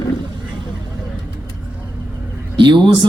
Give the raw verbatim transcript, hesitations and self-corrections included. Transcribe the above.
Yusuf.